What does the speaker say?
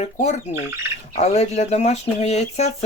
Рекордний, але для домашнього яйця це.